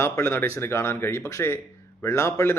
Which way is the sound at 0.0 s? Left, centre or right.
Left.